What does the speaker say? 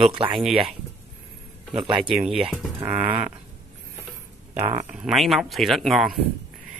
Ngược lại như vậy, ngược lại chiều như vậy. Đó. Đó, máy móc thì rất ngon.